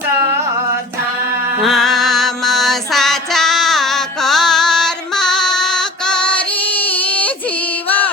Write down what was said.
આમ સાચા કર્મ કરી જીવ.